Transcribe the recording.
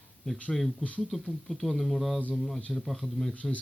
Якщо я її вкушу, то потонемо разом, а черепаха думає, якщо я